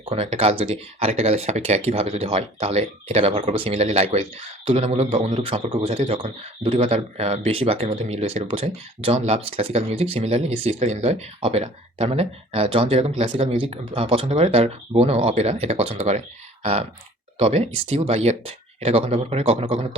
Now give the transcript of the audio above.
কোনো একটা কাজ যদি আরেকটা কাজের সাপেক্ষে একইভাবে যদি হয়, তাহলে এটা ব্যবহার করবো সিমিলারলি, লাইকওয়াইজ। তুলনামূলক বা অনুরূপ সম্পর্ক বোঝাতে যখন দুটি বা তার বেশি বাক্যের মধ্যে মিল রয়েছে এরূপ বোঝায়। John loves classical music, similarly his sister enjoy opera. তার মানে জন যেরকম ক্লাসিক্যাল মিউজিক পছন্দ করে, তার বোনও অপেরা এটা পছন্দ করে। তবে স্টিল বা ইয়েট এটা কখন ব্যবহার করে? কখনো কখনো।